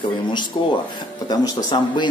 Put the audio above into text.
И мужского, потому что сам Бэйн.